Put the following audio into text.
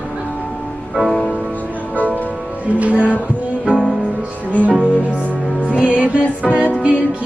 Na północny mróz z nieba spadł wielki.